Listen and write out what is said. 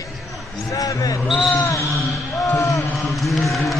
7.